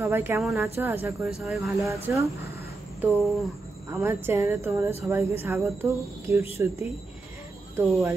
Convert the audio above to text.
সবাই কেমন আছো? আশা করি সবাই ভালো আছো। তো আমার চ্যানেলে তোমাদের সবাইকে স্বাগত, কিউট শ্রুতি। তো।